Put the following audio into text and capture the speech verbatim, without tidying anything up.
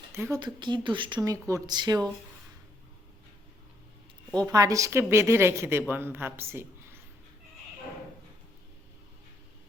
দেখো তো কি দুষ্টুমি করছে ও। ও ফারিসকে বেঁধে রেখে দেবো আমি ভাবছি।